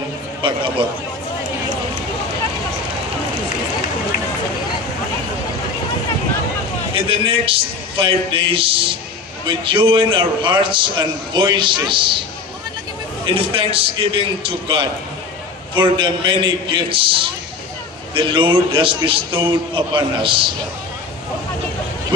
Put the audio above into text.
Pag-abot. In the next 5 days, we join our hearts and voices in thanksgiving to God for the many gifts the Lord has bestowed upon us.